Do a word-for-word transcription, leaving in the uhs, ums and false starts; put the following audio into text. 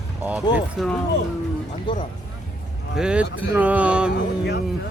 아, 베트남 안 돌아. 베트남.